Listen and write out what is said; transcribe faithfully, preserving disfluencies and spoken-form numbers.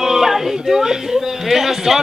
Ga niet dood.